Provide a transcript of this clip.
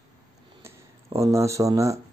Ondan sonra.